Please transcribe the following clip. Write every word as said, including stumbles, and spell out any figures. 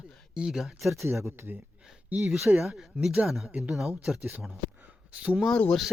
ಈಗ ಚರ್ಚೆಯಾಗುತ್ತಿದೆ. ಈ ವಿಷಯ ನಿಜಾನ ಎಂದು ನಾವು ಚರ್ಚಿಸೋಣ. ಸುಮಾರು ವರ್ಷ.